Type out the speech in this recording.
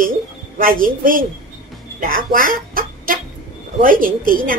Và diễn viên đã quá tắc trách với những kỹ năng.